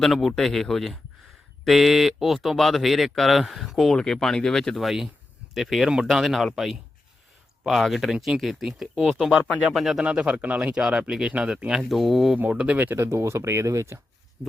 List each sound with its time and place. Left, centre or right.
0.0 s speech: centre
3.9 s speech: centre
4.8 s speech: centre
10.0 s a man's voice: centre
10.3 s speech: right
10.6 s speech: centre
12.5 s a man's voice: right
12.7 s speech: right
13.0 s speech: right